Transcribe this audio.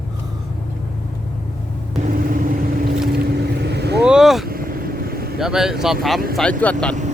โอ้ เดี๋ยวไปสอบถามสายจวดก่อน